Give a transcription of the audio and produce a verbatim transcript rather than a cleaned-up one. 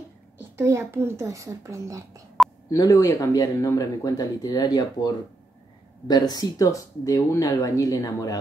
Estoy a punto de sorprenderte. No le voy a cambiar el nombre a mi cuenta literaria por Versitos de un albañil enamorado.